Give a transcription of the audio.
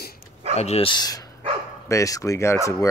I just basically got it to where